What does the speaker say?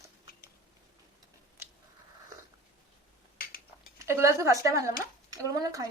এগুলো আজকে first time আনলাম না, এগুলো মনে হয় খাই।